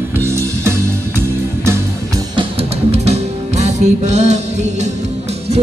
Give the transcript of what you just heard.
Happy birthday.